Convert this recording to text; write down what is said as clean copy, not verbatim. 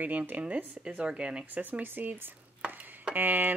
Ingredient in this is organic sesame seeds. And